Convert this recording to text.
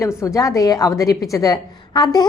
സുജാതയെ അവതരിപ്പിച്ചത്. അദ്ദേഹം.